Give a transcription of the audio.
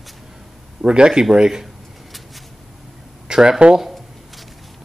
Raigeki Break. Trap Hole.